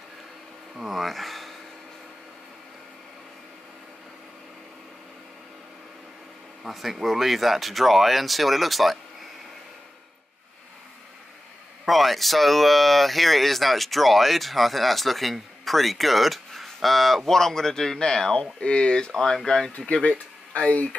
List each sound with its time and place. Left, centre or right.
0.7 s speech: centre
6.6 s speech: centre
11.8 s speech: centre
19.1 s speech: centre
20.5 s speech: left